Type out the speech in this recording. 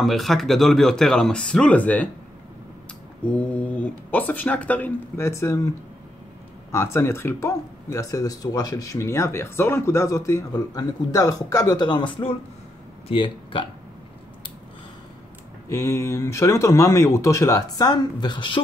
המרחק הגדול ביותר על המסלול הזה הוא אוסף שני הכתרים. בעצם האצן יתחיל פה, יעשה איזו צורה של שמינייה ויחזור לנקודה הזאת, אבל הנקודה הרחוקה ביותר על המסלול תהיה כאן. שואלים אותנו מה מהירותו של האצן, וחשוב